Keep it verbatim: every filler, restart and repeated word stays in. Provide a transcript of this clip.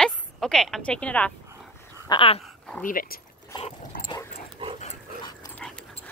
Yes? Okay, I'm taking it off. Uh-uh. Leave it.